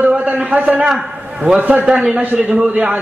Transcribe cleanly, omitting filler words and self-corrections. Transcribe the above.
قدوة حسنة وسدا لنشر جهود.